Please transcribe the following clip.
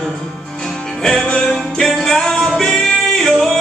And heaven can now be.